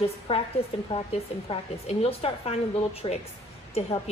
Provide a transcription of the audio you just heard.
Just practice and practice and practice, and you'll start finding little tricks to help you.